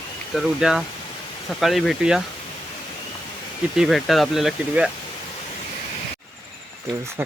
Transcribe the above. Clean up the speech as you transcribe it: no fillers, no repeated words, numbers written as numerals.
तर उद्या सकाळी भेटूया, किती भेटतात आपल्याला किरव्या. तर.